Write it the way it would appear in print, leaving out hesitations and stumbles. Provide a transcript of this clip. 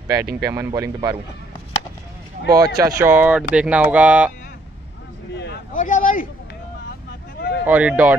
Batting पे अमन, bowling पे बारू। बहुत अच्छा शॉट, देखना होगा। और ये डॉट।